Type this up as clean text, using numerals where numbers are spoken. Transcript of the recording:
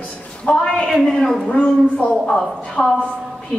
I am in a room full of tough people.